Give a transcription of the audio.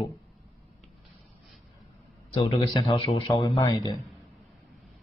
走这个线条时候稍微慢一点。